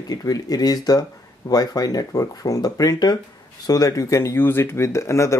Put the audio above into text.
It will erase the Wi-Fi network from the printer so that you can use it with another.